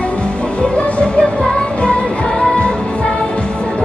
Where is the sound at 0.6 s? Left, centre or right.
Left.